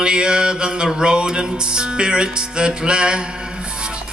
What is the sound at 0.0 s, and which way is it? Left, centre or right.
Music, right.